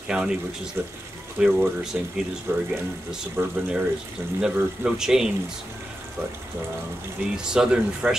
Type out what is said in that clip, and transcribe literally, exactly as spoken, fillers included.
County, which is the Clearwater, Saint Petersburg, and the suburban areas. And never, no chains, but uh, the Southern Fresh.